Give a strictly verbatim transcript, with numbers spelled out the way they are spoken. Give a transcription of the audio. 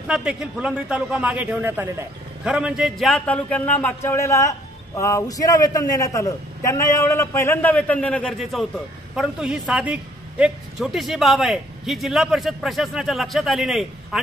वेतनात देखील फुलंब्री तालुका मागे ठेवण्यात आलेला आहे. खरं म्हणजे ज्या तालुक्यांना मागच्या वेळेला उशिरा वेतन देण्यात आलं त्यांना या वेळेला पहिल्यांदा वेतन देणं गरजेचं होतं, परंतु ही साधी एक छोटीशी बाब आहे ही जिल्हा परिषद प्रशासनाच्या लक्षात आली नाही. आणि.